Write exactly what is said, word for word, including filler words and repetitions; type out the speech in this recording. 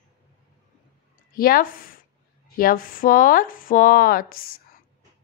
F. F for fox.